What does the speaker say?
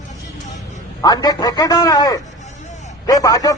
आणि जे ठेकेदार आहे ते भाजप.